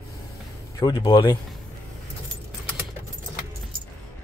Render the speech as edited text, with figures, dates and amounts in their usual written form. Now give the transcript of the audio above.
Show de bola, hein?